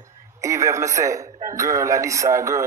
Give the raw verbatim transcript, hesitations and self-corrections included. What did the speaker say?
Even if I say girl a this or girl.